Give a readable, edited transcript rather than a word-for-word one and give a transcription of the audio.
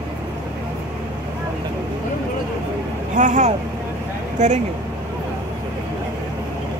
हाँ हाँ, करेंगे।